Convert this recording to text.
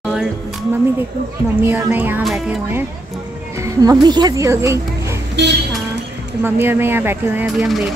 और मम्मी देखो, मम्मी और मैं यहाँ बैठे हुए हैं। मम्मी कैसी हो गई? हाँ, तो मम्मी और मैं यहाँ बैठे हुए हैं, अभी हम वेट।